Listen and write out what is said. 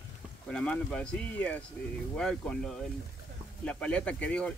Con las manos vacías, igual con la paleta que dijo.